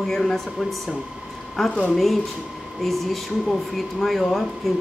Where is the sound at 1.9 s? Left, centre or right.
Centre.